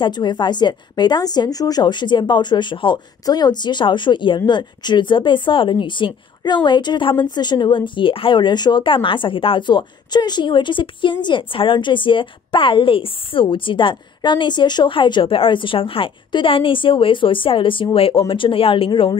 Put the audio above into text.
下就会发现，每当咸猪手事件爆出的时候，总有极少数言论指责被骚扰的女性，认为这是他们自身的问题，还有人说干嘛小题大做。正是因为这些偏见，才让这些败类肆无忌惮，让那些受害者被二次伤害。对待那些猥琐下流的行为，我们真的要零容忍。